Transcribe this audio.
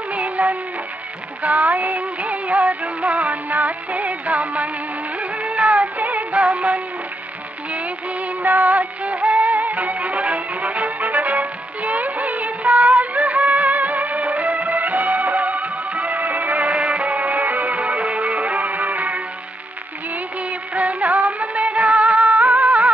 मिलन, गाएंगे अरमान नाचेगा मन, नाचेगा मन। यही नाच है, यही साज है, यही प्रणाम मेरा।